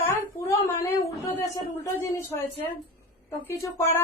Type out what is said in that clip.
পুরো মানে উল্টো দেশের উল্টো জিনিস হয়েছে, তো কিছু করার।